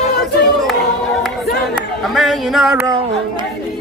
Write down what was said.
Amen nyinara o.